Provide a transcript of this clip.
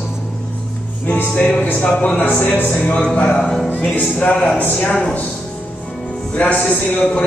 Ministerio que está por nacer, Señor, para ministrar a ancianos. Gracias, Señor, por